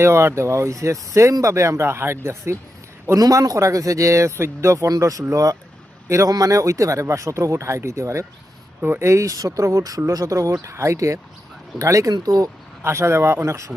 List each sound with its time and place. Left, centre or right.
0.0 s speech: right
3.2 s speech: right
4.9 s speech: right
6.1 s speech: right
8.8 s speech: right
12.8 s speech: right